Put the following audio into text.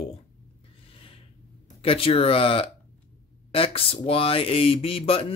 Got your X, Y, A, B button.